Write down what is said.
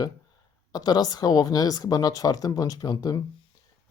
A teraz Hołownia jest chyba na czwartym bądź piątym.